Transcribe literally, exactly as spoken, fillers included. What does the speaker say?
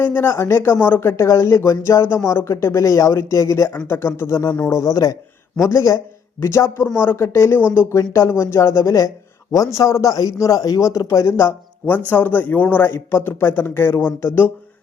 ಇಂದಿನ ಅನೇಕ ಮಾರುಕಟ್ಟೆಗಳಲ್ಲಿ ಗೊಂಜಾಳದ ಮಾರುಕಟ್ಟೆ ಬೆಲೆ ಯಾವ ರೀತಿಯಾಗಿದೆ ಅಂತಕ್ಕಂಥದ್ದನ್ನು ನೋಡೋದಾದರೆ, ಮೊದಲಿಗೆ ಬಿಜಾಪುರ ಮಾರುಕಟ್ಟೆಯಲ್ಲಿ ಒಂದು ಕ್ವಿಂಟಾಲ್ ಗೊಂಜಾಳದ ಬೆಲೆ ಒಂದು ಸಾವಿರದ ಐದುನೂರ ಐವತ್ತು ರೂಪಾಯಿದಿಂದ ಒಂದು ಸಾವಿರದ ಏಳ್ನೂರ ಇಪ್ಪತ್ತು ರೂಪಾಯಿ ತನಕ ಇರುವಂಥದ್ದು.